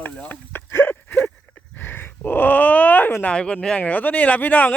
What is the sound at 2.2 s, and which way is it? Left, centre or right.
Speech, left.